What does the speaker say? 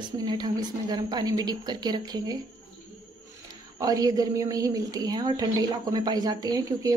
10 minute हम इसमें गर्म पानी में डिप करके रखेंगे। और ये गर्मियों में ही मिलती हैं और ठंडे इलाकों में पाई जाती हैं, क्योंकि ये